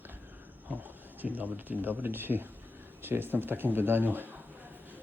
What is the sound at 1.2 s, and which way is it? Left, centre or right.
Speech, right.